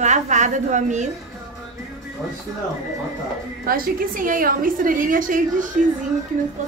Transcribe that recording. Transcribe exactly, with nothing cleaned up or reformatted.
Lavada do Amir. Acho que não, tá. Acho que sim, aí ó, uma estrelinha cheia de xizinho que não ficou.